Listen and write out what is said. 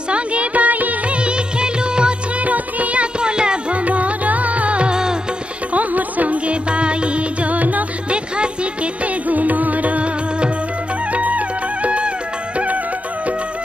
ସଙ୍ଗେ ବାଇ ହେଇ ଖେଲୁଅଛେ ରଥିଆ କଲା ଭମର, କହର ସଙ୍ଗେ ବାଇ ଜନ ଦେଖାସି କେତେ ଗୁମର।